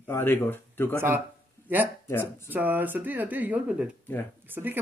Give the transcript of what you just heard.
Nej, det er godt. Det er godt. Så, ja, så det har hjulpet lidt. Så det kan.